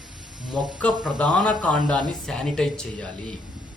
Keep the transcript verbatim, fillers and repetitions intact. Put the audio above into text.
మొక్క ప్రధాన కాండాన్ని శానిటైజ్ చేయాలి.